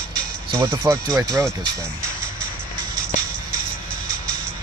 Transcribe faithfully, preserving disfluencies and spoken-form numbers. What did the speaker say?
So what the fuck do I throw at this then?